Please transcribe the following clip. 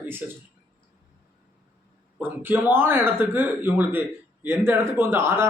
ஈஸியாக சொல்லுவேன். ஒரு முக்கியமான இடத்துக்கு இவங்களுக்கு எந்த இடத்துக்கு வந்து ஆதாரம்.